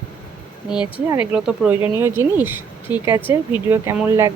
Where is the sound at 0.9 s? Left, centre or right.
Centre.